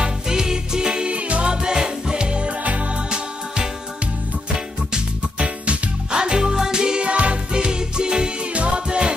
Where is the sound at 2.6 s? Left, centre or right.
Right.